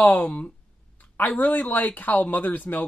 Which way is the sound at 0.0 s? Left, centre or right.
Left.